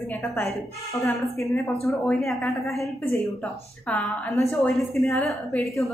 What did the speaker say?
ഒക്കെ തരും. ഓക്കെ, നമ്മുടെ സ്കിന്നിനെ കുറച്ചും കൂടി ഓയിലി ആക്കാനായിട്ടൊക്കെ ഹെൽപ്പ് ചെയ്യും കേട്ടോ. എന്ന് വെച്ചാൽ ഓയിലി സ്കിന്നുകാർ പേടിക്കൊന്നും.